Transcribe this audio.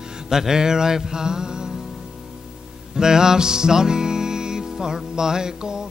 that e'er I've had. They are sorry for my going.